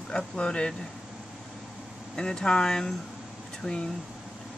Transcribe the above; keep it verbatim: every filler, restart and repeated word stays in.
Uploaded in the time between.